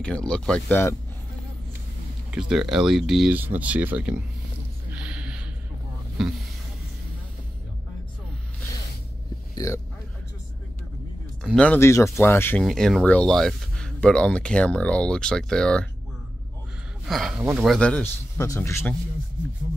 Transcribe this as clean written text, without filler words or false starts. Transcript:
Making it look like that because they're LEDs. Let's see if I can. Yep. None of these are flashing in real life, but on the camera it all looks like they are. I wonder why that is. That's interesting.